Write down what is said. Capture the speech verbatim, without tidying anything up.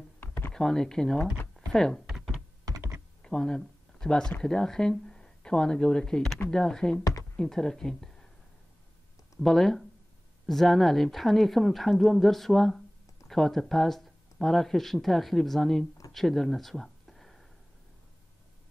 کەوانەیەکەینەوە fail، کەوانە اقتباسەکە داخین، کەوانە گەورەکەی داخین، enter ەکەین. بەڵێ، زانا لە امتحان یەکەم، امتحان دووەم دەرچووە، کەواتە passed. باڕاکێشین تا ئاخری بزانین چێ دەرنەچووە.